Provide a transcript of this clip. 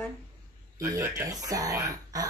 Iya teh sareng.